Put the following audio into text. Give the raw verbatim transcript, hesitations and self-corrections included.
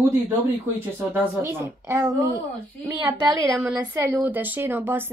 Ljudi dobri koji će se odazvati vam. Mislim, evo mi, mi apeliramo na sve ljude širom Bosne.